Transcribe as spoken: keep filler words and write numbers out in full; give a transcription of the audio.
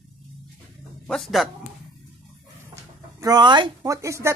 What's that? Troy, what is that?